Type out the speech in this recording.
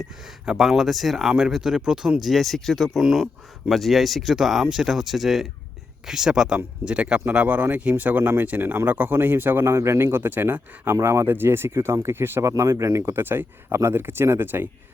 বাংলাদেশের আমের ভেতরে প্রথম জিআই স্বীকৃত পণ্য বা জিআই স্বীকৃত আম সেটা হচ্ছে যে ক্ষীরসাপাত আম, যেটাকে আপনারা আবার অনেক হিমসাগর নামে চেনেন। আমরা কখনোই হিমসাগর নামে ব্র্যান্ডিং করতে চাই না, আমরা আমাদের জিআই স্বীকৃত আমকে ক্ষীরসাপাত নামে ব্র্যান্ডিং করতে চাই, আপনাদেরকে চেনাতে চাই।